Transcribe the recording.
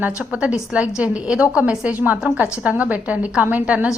నచ్చకపోతే డిస్లైక్ చేయండి. ఏదో ఒక మెసేజ్ మాత్రం ఖచ్చితంగా పెట్టండి, కమెంట్ అన్న.